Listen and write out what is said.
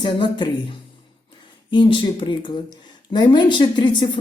На 3. Інший приклад. Найменше трицифрове.